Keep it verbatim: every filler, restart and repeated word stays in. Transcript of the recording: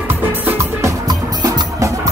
(no speech)